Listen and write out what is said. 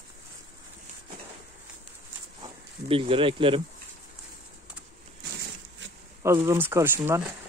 Bilgileri eklerim. Hazırladığımız karışımdan.